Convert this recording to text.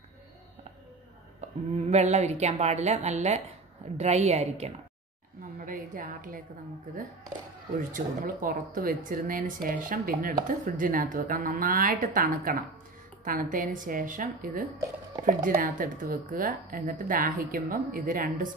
വെള്ളം ഇരിക്കാൻ പാടില്ല, നല്ല ഡ്രൈ ആയിരിക്കണം. നമ്മുടെ ഈ ജാറിലേക്ക് നമുക്കിത് ഒഴിച്ചു കൊടുക്കും. നമ്മൾ പുറത്ത് വെച്ചിരുന്നതിന് ശേഷം പിന്നെ എടുത്ത് ഫ്രിഡ്ജിനകത്ത് വെക്കണം. നന്നായിട്ട് തണുക്കണം. തണുത്തതിന് ശേഷം ഇത് ഫ്രിഡ്ജിനകത്ത് എടുത്ത് വെക്കുക. എന്നിട്ട് ദാഹിക്കുമ്പം ഇത് 2